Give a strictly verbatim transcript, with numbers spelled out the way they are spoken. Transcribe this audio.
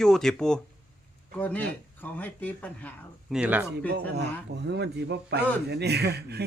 อยู่ที่ปู ก็นี่เขาให้ตีปัญหา นี่แหละ สิบ่ออกบ่ฮื้อมันสิบ่ไปซะนี่